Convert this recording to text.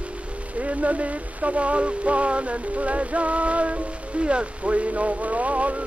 In the midst of all fun and pleasure, she is queen over all.